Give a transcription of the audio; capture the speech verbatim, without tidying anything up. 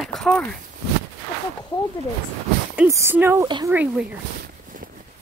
Car. That's how cold it is. And snow everywhere.